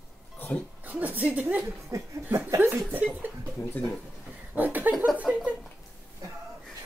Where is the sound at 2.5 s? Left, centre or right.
Right.